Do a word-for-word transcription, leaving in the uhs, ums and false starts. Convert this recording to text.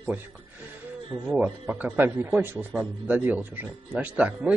Пофиг. Вот, пока память не кончилась, надо доделать уже. Значит так, мы